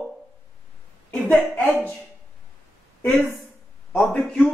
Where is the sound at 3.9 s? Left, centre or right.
Centre.